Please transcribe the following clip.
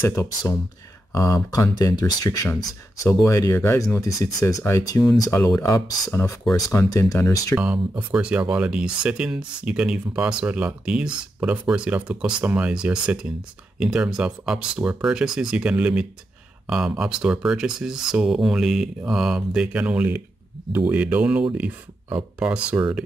Set up some content restrictions. So go ahead here, guys. Notice it says iTunes, allowed apps, and of course content and restrict. Of course you have all of these settings. You can even password lock these, but of course you'll have to customize your settings. In terms of App Store purchases, you can limit App Store purchases, so only they can only do a download if a password.